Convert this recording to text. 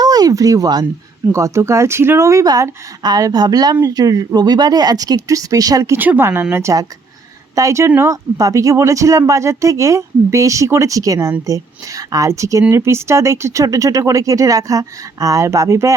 Everyone, গতকাল ছিল রবিবার, আর ভাবলাম রবিবারে আজকে একটু স্পেশাল কিছু বানানো যাক। তাই জন্য বাপিকে বলেছিলাম বাজার থেকে বেশি করে চিকেন আনতে। আর চিকেনের পিসটাও দেখছো ছোটো ছোটো করে কেটে রাখা। আর বাপি প্রায়